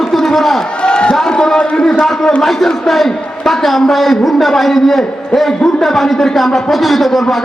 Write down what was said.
দিব না। যার কোনো ইউনিট, যার কোনো লাইসেন্স নেই, তাকে আমরা এই গুন্ডা বাহিনী দিয়ে, এই গুন্ডা বাহিনীদেরকে আমরা প্রতিহত করবো।